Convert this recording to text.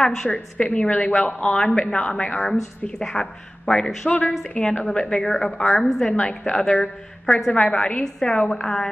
Shirts fit me really well on, but not on my arms, just because I have wider shoulders and a little bit bigger of arms than like the other parts of my body. So